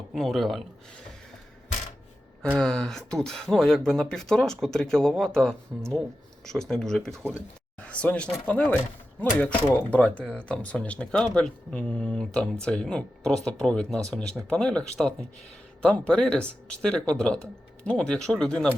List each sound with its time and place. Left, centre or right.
0.1 s speech: centre
2.4 s speech: centre
7.8 s speech: left